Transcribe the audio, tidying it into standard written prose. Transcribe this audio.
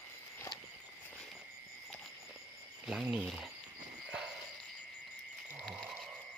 หลังนี่เลย โอ้